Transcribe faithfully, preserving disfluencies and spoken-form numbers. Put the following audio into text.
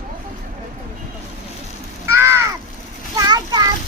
Up.